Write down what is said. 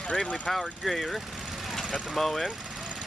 Gravely powered grader. Got the mow in.